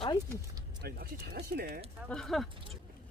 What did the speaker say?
아이고. 아니, 낚시 잘하시네.